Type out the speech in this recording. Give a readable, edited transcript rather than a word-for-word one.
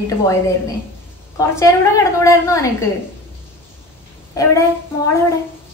പോയതായിരുന്നേ. കുറച്ചേരം കൂടെ കിടന്നുകൂടായിരുന്നോ നിനക്ക്? എവിടെ മോളെവിടെ?